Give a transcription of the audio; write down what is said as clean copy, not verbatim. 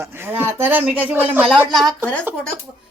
आता ना मी कशी बोलले, मला वाटलं हा खरंच खोटं.